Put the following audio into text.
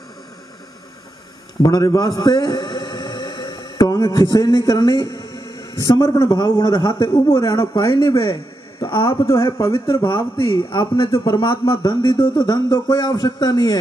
वणरे वास्ते टोंग खिसे नहीं करनी, समर्पण भाव वणरे हाथे ऊभो रहणो, काई नहीं वे। तो आप जो है पवित्र भाव थी, आपने जो परमात्मा धन दीदो तो धन दो, कोई आवश्यकता नहीं है।